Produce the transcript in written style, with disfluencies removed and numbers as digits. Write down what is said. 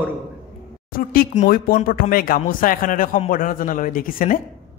শ্ৰুতিক মই পোনপ্ৰথমে গামোচা এখনেৰে সম্বৰ্ধনা জনালোঁ, দেখিছেনে?